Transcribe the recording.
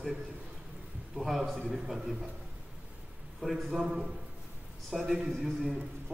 To have significant impact. For example, SADC is using